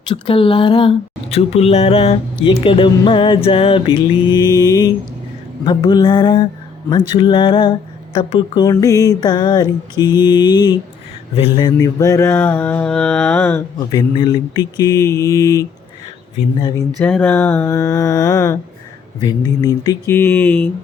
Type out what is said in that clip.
చుక్కల్లారా చూపులారా ఎక్కడమ్మా జాబిలి, మబ్బులారా మంచులారా తప్పుకోండి దారికి, వెళ్ళనివ్వరా వెన్నెలింటికి, విన్నవించరా వెండినింటికి.